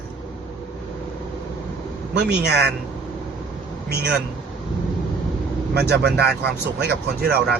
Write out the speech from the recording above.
เมื่อมีงาน มีเงิน มันจะบันดาลความสุขให้กับคนที่เรารัก